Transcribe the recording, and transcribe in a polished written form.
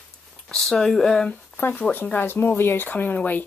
So, thank you for watching, guys. More videos coming on the way.